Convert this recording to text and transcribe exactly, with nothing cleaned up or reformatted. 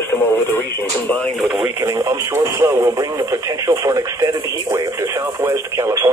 System over the region combined with weakening onshore flow will bring the potential for an extended heat wave to southwest California.